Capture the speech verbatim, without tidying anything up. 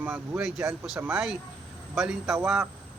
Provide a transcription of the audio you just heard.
Mga gulay dyan po sa may Balintawak.